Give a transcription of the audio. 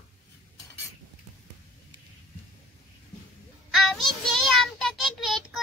আমি যেই আমটাকে গ্রেট।